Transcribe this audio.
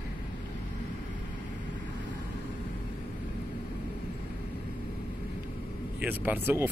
Jest bardzo